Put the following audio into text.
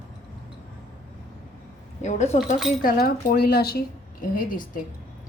एवढंच होतं की त्याला पोळीला अशी हे दिसते.